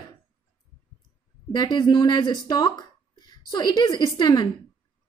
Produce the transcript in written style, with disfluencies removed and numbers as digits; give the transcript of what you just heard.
That is known as stalk. So it is stamen.